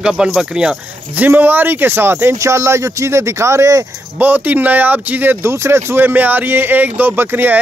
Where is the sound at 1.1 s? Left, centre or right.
Right.